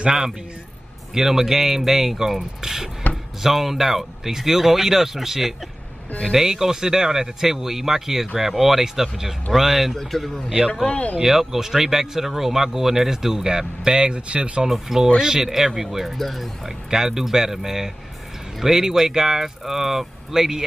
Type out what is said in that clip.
Zombies. Get them a game, they ain't gonna zoned out. They still gonna eat up some shit. And they ain't gonna sit down at the table and eat. My kids grab all they stuff and just run. Straight to the room. Yep, go straight back to the room. I go in there, this dude got bags of chips on the floor, shit everywhere. Dang. Like, gotta do better, man. But anyway, guys, Lady